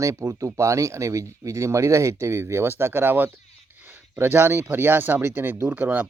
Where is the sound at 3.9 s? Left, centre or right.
Right.